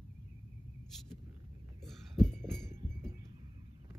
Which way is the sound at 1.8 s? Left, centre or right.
Centre.